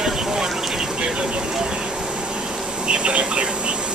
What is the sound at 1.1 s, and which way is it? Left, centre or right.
Vehicle, centre.